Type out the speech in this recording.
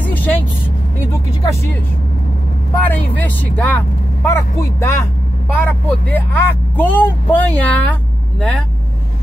Enchentes em Duque de Caxias, para investigar, para cuidar, para poder acompanhar, né,